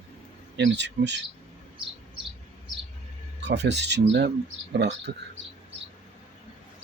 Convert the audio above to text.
Yeni çıkmış. Kafes içinde bıraktık.